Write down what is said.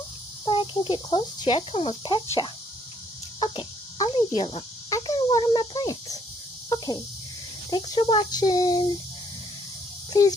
But I can get close to you. I can almost pet you. Okay, I'll leave you alone. I gotta water my plants. Okay, thanks for watching. Please.